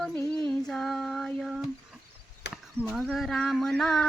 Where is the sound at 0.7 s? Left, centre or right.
Centre.